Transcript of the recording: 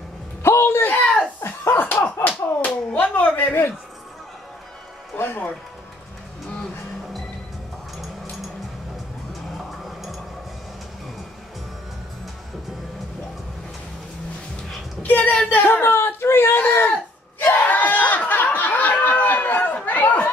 Hold it! Yes! One more, baby. Good. One more. Get in there! Come on, 300! Yes! Yes!